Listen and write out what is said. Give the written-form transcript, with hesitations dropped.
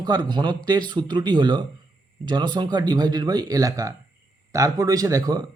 ঘনত্বের সূত্রটি হলো জনসংখ্যা ডিভাইডেড বাই এলাকা। তারপর রয়েছে দেখো।